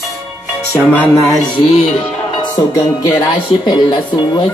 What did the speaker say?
Chama na gíria, sou gangueiragem pela sua.